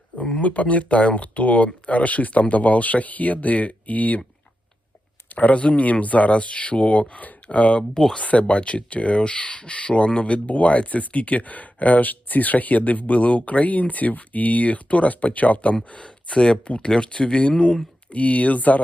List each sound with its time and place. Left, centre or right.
0.2 s speech: centre
0.4 s speech: left
5.3 s speech: left